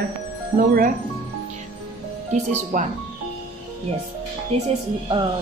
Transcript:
Laura, this is one. Yes, this is.